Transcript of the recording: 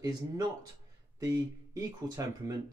Is not the equal temperament.